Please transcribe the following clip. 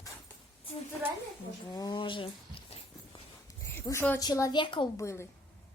Це натуральна кожа? Боже. Ви що, чоловіка вбили?